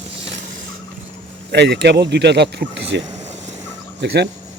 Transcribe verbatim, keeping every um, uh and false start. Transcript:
এই যে কেবল দুইটা দাঁত ফুটতেছে, দেখছেন?